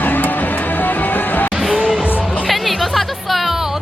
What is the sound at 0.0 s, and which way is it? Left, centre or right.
Music, left.